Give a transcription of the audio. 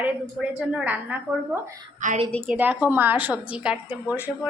দুপুরের জন্য রান্না করব। আর এদিকে দেখো মা সবজি কাটতে বসে।